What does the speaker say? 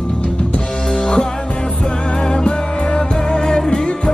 Хай несе мене ріка.